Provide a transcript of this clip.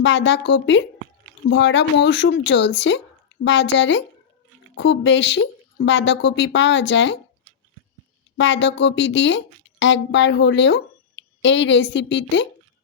বাঁধাকপির ভরা মৌসুম চলছে, বাজারে খুব বেশি বাঁধাকপি পাওয়া যায়। বাঁধাকপি দিয়ে একবার হলেও এই রেসিপিতে।